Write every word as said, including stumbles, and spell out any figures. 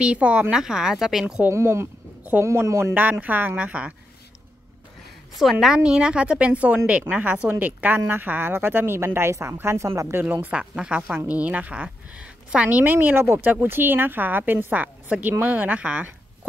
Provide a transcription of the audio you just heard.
Freeform นะคะ จะเป็นโค้งมุมโค้งมนมนด้านข้างนะคะ ส่วนด้านนี้นะคะจะเป็นโซนเด็กนะคะ โซนเด็กกั้นนะคะ แล้วก็จะมีบันไดสามขั้นสำหรับเดินลงสระนะคะ ฝั่งนี้นะคะ สระนี้ไม่มีระบบจากุซซี่นะคะ เป็นสระ skimmer นะคะ